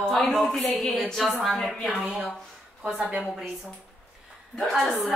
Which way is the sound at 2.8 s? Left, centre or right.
Centre.